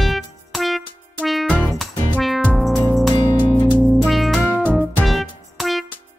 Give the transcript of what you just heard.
(no speech)